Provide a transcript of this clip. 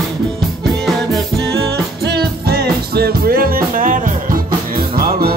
Reintroduced to things that really matter in Harlem.